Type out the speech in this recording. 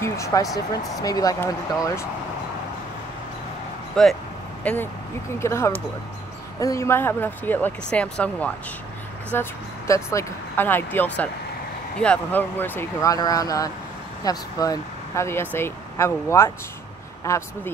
Huge price difference. It's maybe like $100. And then you can get a hoverboard. And then you might have enough to get like a Samsung watch. Because that's like an ideal setup. You have a hoverboard so you can ride around on, have some fun, have the S8, have a watch, have some of these.